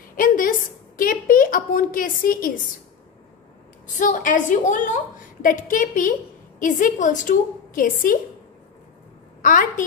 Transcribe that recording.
In this, Kp upon Kc is, so as you all know that Kp is equals to Kc, RT.